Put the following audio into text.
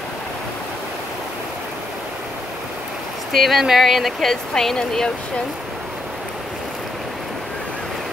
Steve and Mary and the kids playing in the ocean.